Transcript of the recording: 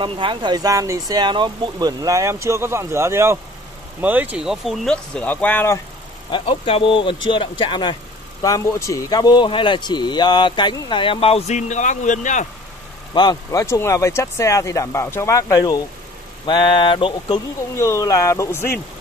Năm tháng thời gian thì xe nó bụi bẩn là em chưa có dọn rửa gì đâu, mới chỉ có phun nước rửa qua thôi. Đấy, ốc cabo còn chưa động chạm này, toàn bộ chỉ cabo hay là chỉ cánh là em bao zin cho các bác nguyên nhá. Vâng, nói chung là về chất xe thì đảm bảo cho bác đầy đủ về độ cứng cũng như là độ zin.